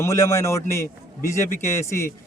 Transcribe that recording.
అమూల్యమైన ఓటుని బీజేపీకి వేసి.